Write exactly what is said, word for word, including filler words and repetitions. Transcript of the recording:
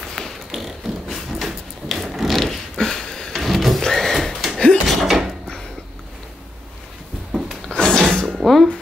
Så.